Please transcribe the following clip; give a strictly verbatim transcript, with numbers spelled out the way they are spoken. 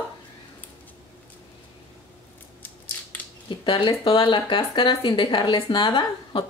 Quitarles toda la cáscara sin dejarles nada.